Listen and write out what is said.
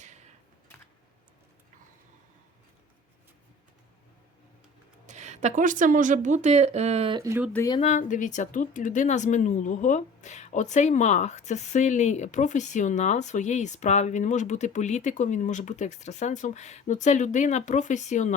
Також це може бути людина, дивіться, тут людина з минулого. Оцей маг — це сильний професіонал своєї справи, він може бути політиком, він може бути екстрасенсом. Ну, це людина професіонал.